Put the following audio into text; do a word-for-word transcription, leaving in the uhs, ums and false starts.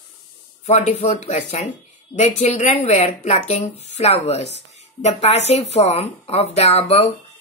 Forty-fourth question. The children were plucking flowers. The passive form of the above.